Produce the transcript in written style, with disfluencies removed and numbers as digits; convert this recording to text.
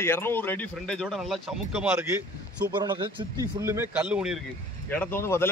200 அடி ஃப்ரண்டேஜோட நல்லா சமுக்கமா இருக்கு. சூப்பரான சுத்தி ஃபுல்லுமே கல் ஊனி இருக்கு. இடத்த வந்து.